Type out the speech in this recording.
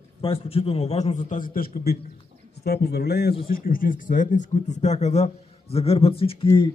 Това е изключително важно за тази тежка битка. Затова поздравление за всички общински съветници, които успяха да загърбят всички.